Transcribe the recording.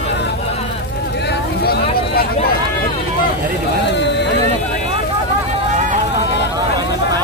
Dari di mana nih?